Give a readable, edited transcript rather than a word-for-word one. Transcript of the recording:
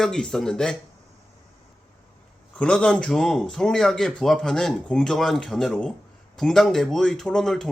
있었는데, 그러던 중 성리학에 부합하는 공정한 견해로 붕당 내부의 토론을